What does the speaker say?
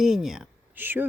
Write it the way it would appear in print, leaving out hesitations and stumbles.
Що